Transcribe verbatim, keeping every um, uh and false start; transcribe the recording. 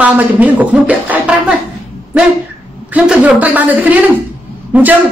បាលមួយជំនាញក៏ខ្ញុំពាក់ផ្កាយប្រាំដែរនេះខ្ញុំធ្វើយកមន្ត្រីបានតែគ្នាហ្នឹងអញ្ចឹង។